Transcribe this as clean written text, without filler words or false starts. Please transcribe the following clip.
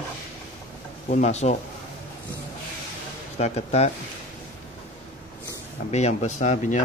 Pun masuk. Sudah ketat. Ambil yang besar punya.